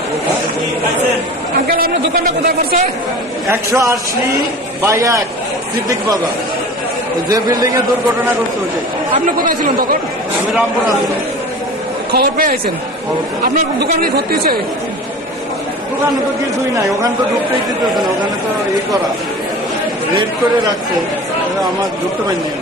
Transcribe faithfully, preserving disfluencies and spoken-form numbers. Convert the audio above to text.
Uncle, আপনার দোকানটা কোথায় পড়ছে? একশো আশি বাই এক সিদ্দিক বাজার, যে বিল্ডিং এ দুর্ঘটনা ঘটছে ওইটাই। আপনি কোথায় ছিলেন তখন? আমি রামপুর আছি। খবর পেয়ে আইছেন? আপনার দোকান কি ক্ষতি হয়েছে? দোকানে তো কিছুই নাই, ওখানে তো ঢুকতেই দিতেছে না, ওখানে তো এই করা রেড করে রাখছে, আমার ঢুকতে পারিনি।